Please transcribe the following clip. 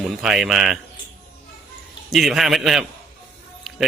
มุนไพรมา 25 เม็ดนะครับ